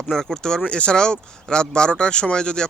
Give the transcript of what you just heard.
আপনারা করতে পারবেন। এছাড়াও রাত 12টার সময় যদি